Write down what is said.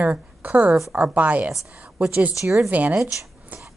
Curve are biased, which is to your advantage.